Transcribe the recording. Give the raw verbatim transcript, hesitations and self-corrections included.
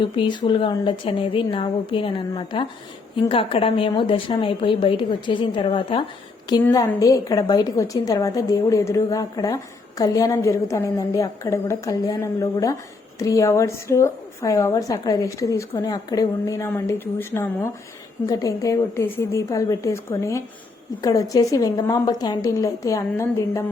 పీస్ఫుల్గా ఉండొచ్చు అనేది నా ఒపీనియన్ అనమాట. ఇంకా అక్కడ మేము దర్శనం అయిపోయి బయటకు వచ్చేసిన తర్వాత కింద అండి, ఇక్కడ బయటకు వచ్చిన తర్వాత దేవుడు ఎదురుగా అక్కడ కళ్యాణం జరుగుతుందండి. అక్కడ కూడా కళ్యాణంలో కూడా three hours five hours అక్కడ రెస్ట్ తీసుకొని అక్కడే ఉండినామండి, చూసినాము. ఇంకా టెంకాయ కొట్టేసి దీపాలు పెట్టేసుకొని ఇక్కడ వచ్చేసి వెంగమాంబ క్యాంటీన్లో అయితే అన్నం తినడం.